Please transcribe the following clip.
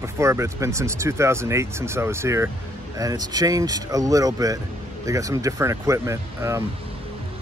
Before, but it's been since 2008 since I was here, and it's changed a little bit. They got some different equipment.